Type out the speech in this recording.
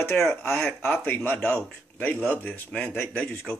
Right there, I feed my dogs. They love this, man. They just go.